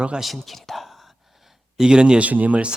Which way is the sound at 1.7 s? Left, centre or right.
Right.